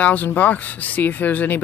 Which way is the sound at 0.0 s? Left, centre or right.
Left.